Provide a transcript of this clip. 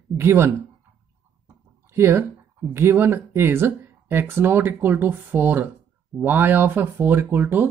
Given, here given is x naught equal to 4, y of 4 equal to